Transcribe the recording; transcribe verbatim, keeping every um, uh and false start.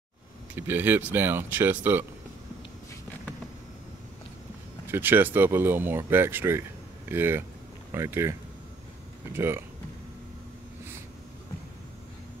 Keep your hips down, chest up. Get your chest up a little more, back straight. Yeah, right there. Good job.